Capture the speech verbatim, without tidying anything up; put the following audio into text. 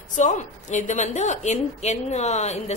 So இது வந்து என் என் இந்த.